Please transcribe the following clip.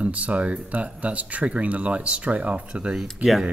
And so that's triggering the light straight after the cue. Yeah.